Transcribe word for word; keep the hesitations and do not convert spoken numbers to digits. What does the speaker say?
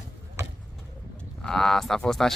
Asta a fost așa.